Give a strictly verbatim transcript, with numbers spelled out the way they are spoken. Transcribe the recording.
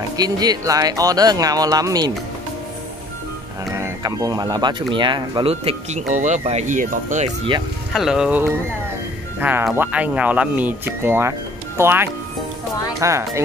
今日来 order 牛腩面。啊，甘榜马拉巴出名啊，baru taking over by 伊的 daughter 的时啊。Hello。哈，我爱牛腩面一盘大。哈。